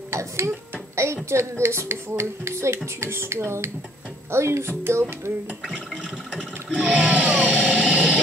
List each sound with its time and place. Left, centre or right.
0.1 s a child's voice: right
6.8 s music: right